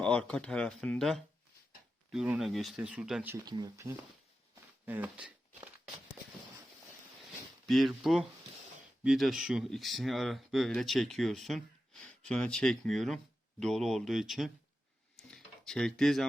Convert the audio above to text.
Arka tarafında duruna göster. Şuradan çekim yapayım. Evet. Bir bu, bir de şu, ikisini ara böyle çekiyorsun. Sonra çekmiyorum. Dolu olduğu için. Çektiği zaman.